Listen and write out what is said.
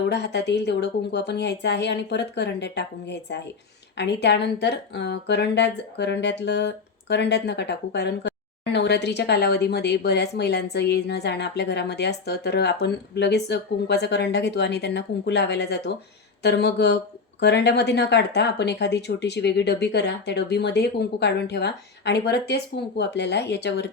जेवढं हातात येईल तेवढं कुंकू आपण घ्यायचं आहे आणि परत करंड्यात टाकून घ्यायचं आहे. आणि त्यानंतर करंड्यात नका टाकू, कारण नवरात्रीच्या कालावधीमध्ये बऱ्याच महिलांचं येणं जाणं आपल्या घरामध्ये असतं, तर आपण लगेच कुंकवाचा करंडा घेतो आणि त्यांना कुंकू लावायला जातो. तर मग करंड्यामध्ये न काढता आपण एखादी छोटीशी वेगळी डबी करा, त्या डबीमध्ये हे कुंकू काढून ठेवा आणि परत तेच कुंकू आपल्याला याच्यावर.